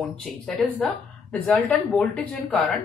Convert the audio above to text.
Won't change. That is, the resultant voltage and current.